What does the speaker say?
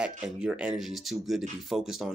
And your energy is too good to be focused on.